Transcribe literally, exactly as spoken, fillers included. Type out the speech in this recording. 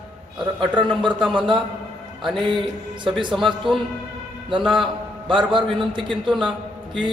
अठरा नंबर ता मंदा आणि सभी समाजतून नन्ना बार बार विनंती किंतु ना की.